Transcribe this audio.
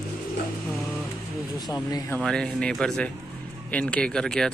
ये जो सामने हमारे नेबर्स है, इनके घर गया।